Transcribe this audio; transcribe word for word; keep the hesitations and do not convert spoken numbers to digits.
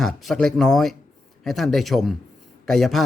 หัสสักเล็กน้อย ให้ท่านได้ชมกายภาพ